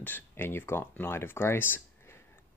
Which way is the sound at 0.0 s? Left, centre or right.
Left.